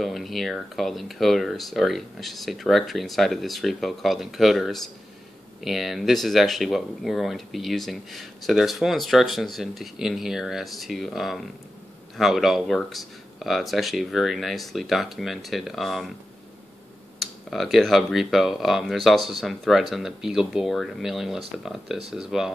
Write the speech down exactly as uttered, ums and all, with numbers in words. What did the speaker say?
In here called encoders, or I should say directory inside of this repo called encoders, and this is actually what we're going to be using. So there's full instructions in, in here as to um, how it all works. Uh, it's actually a very nicely documented um, uh, GitHub repo. Um, there's also some threads on the BeagleBoard, a mailing list about this as well.